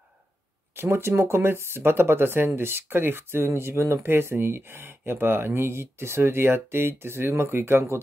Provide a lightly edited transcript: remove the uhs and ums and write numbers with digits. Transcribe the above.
気持ちも込めつつバタバタせんでしっかり普通に自分のペースにやっぱ握ってそれでやっていって、それうまくいかんこと。